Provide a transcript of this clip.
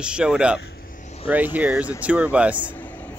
Showed up right here. Here's a tour bus.